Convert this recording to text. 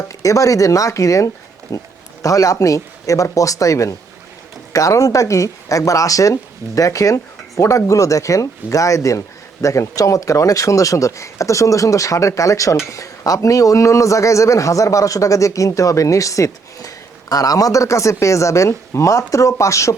এবার ঈদে না কিনেন তাহলে আপনি এবার পস্তাইবেন। কারণটা কি, একবার আসেন, দেখেন, প্রোডাক্টগুলো দেখেন, গায়ে দেন, দেখেন চমৎকার, অনেক সুন্দর সুন্দর, এত সুন্দর সুন্দর শার্টের কালেকশন আপনি অন্য অন্য জায়গায় যাবেন 1000-1200 টাকা দিয়ে কিনতে হবে নিশ্চিত, আর আমাদের কাছে পেয়ে যাবেন মাত্র 500।